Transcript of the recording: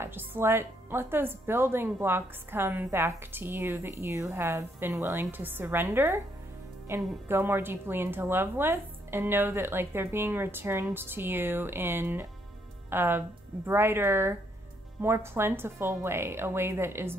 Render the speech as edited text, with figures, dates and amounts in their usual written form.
Just let those building blocks come back to you that you have been willing to surrender and go more deeply into love with, and know that like they're being returned to you in a brighter, more plentiful way, a way that is